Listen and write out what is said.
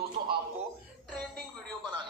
दोस्तों आपको trending video बनानी।